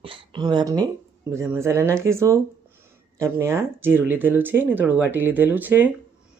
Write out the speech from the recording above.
હવે આપણે બધા મસાલા નાખીશું. આપણે આ જીરું લીધેલું છે ને થોડું વાટી લીધેલું છે.